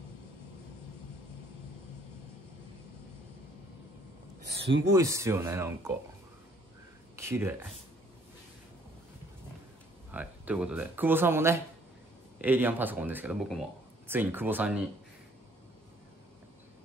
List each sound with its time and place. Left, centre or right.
4.6 s a sound: right
4.8 s speech: centre
7.2 s speech: centre
10.1 s speech: centre